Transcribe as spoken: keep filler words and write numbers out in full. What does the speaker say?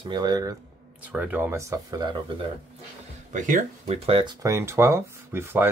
Simulator. That's where I do all my stuff for that over there. But here, we play X-Plane twelve. We fly.